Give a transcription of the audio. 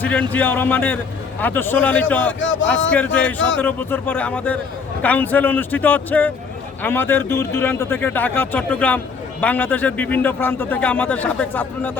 President Ziaur রহমানের আদর্শ লালিত আজকের যে 17 বছর পরে আমাদের কাউন্সিল অনুষ্ঠিত হচ্ছে, আমাদের দূর দূরান্ত থেকে ঢাকা, চট্টগ্রাম, বাংলাদেশের বিভিন্ন প্রান্ত থেকে আমাদের সাবেক ছাত্রনেতা।